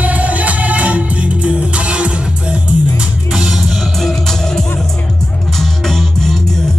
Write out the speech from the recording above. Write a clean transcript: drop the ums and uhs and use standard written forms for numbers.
Big, big girl, bag it up. Big bag it up. Big, big girl.